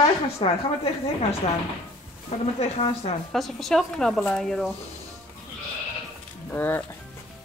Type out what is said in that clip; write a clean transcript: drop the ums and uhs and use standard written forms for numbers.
Gaan staan. Ga maar tegen het hek aan staan. Ga er maar tegenaan staan. Gaan ze vanzelf knabbelen aan je rok.